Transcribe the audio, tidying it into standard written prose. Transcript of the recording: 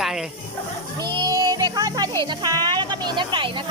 ไก่ มีเบคอนทอดเห็ดนะคะ แล้วก็มีเนื้อไก่นะคะ